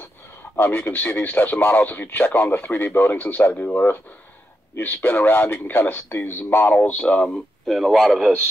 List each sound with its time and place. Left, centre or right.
0.6 s speech: left
7.2 s speech: centre